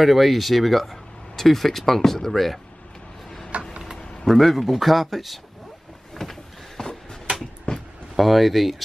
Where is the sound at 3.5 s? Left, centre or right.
Right.